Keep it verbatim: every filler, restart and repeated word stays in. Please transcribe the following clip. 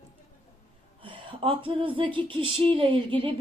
Aklınızdaki kişiyle ilgili.